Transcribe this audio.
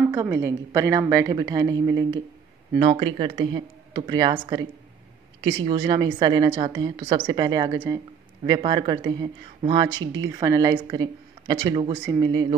कब मिलेंगे? परिणाम बैठे बिठाए नहीं मिलेंगे। नौकरी करते हैं तो प्रयास करें। किसी योजना में हिस्सा लेना चाहते हैं तो सबसे पहले आगे जाएं। व्यापार करते हैं वहाँ अच्छी डील फाइनलाइज करें, अच्छे लोगों से मिलें।